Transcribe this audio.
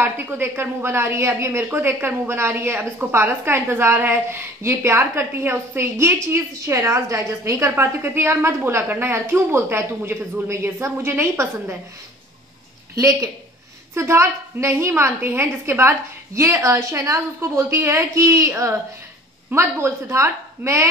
आरती को देखकर मुंह बना रही है, अब ये मेरे को देखकर मुंह बना रही है, अब इसको पारस का इंतजार है, ये प्यार करती है उससे। ये चीज शहनाज डाइजेस्ट नहीं कर पाती, कहती है यार मत बोला करना यार, क्यों बोलता है तू मुझे फिजूल में, ये सब मुझे नहीं पसंद है। लेकिन सिद्धार्थ नहीं मानते हैं, जिसके बाद ये शहनाज उसको बोलती है कि मत बोल सिद्धार्थ, मैं